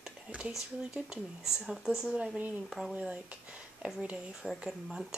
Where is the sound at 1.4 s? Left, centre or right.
Centre.